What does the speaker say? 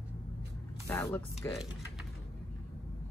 That looks good.